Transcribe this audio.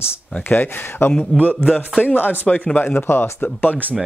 Okay, the thing that I've spoken about in the past that bugs me.